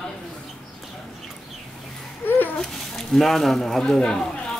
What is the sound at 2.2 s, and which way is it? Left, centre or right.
Babbling, left.